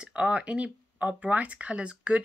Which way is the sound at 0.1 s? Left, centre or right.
Right.